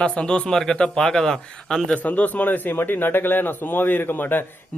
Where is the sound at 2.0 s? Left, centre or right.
Left.